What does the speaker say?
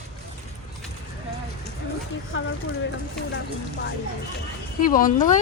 কি খাবার করবে এরকম পুরো পাই। কি বন্ধ হয়ে।